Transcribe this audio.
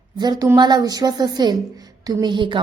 जर तुम्हाला विश्वास असेल, तुम्ही हे काम.